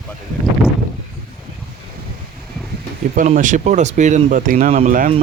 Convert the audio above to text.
இப்போ நம்ம ஷிப்போட ஸ்பீடுன்னு பார்த்தீங்கன்னா நம்ம லேண்ட்.